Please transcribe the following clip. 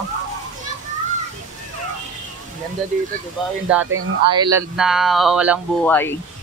Ganda dito, di ba? Yung dating island na walang buhay.